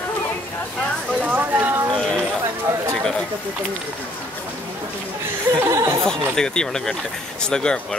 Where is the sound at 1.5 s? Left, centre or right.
Right.